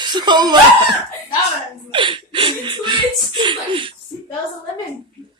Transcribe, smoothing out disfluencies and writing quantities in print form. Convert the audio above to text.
That was a lemon.